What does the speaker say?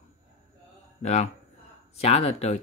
Được không? 6 ta trừ.